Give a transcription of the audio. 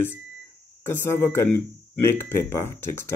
Cassava can make paper, textile.